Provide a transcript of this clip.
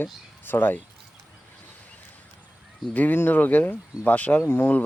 ছড়ায়। বিভিন্ন রোগের বাসার মূল।